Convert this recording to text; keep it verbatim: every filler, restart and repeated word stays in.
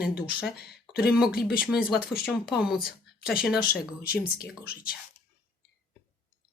Dusze, którym moglibyśmy z łatwością pomóc w czasie naszego ziemskiego życia.